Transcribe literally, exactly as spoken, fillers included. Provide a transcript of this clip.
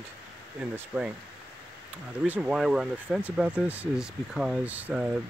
in the spring. Uh, the reason why we're on the fence about this is because uh,